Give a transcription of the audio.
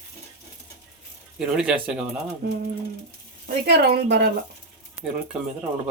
ಈರುಳ್ಳಿ ಜಾಸ್ತಿ ಆಗವಲ್ಲ. ಅದಕ್ಕೆ ರೌಂಡ್ ಬರಲ್ಲ. ಈರುಳ್ಳಿ ಕಮ್ಮಿ ಅಂದ್ರೆ ರೌಂಡ್.